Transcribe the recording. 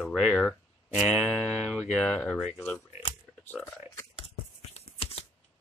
A rare, and we got a regular rare. It's alright.